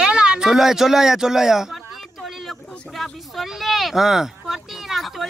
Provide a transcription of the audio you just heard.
சொல்லாயா சொல்லாயா சொல்லாயா. தொழில கூப்பிடு அப்படி சொல்லி. ஆ. கொத்தி நான்.